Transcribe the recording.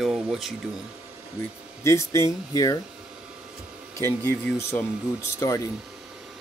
Know what you're doing. With this thing here can give you some good starting.